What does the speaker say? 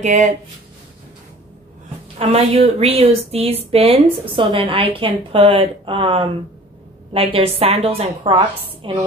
I'm gonna reuse these bins so then I can put like their sandals and Crocs in.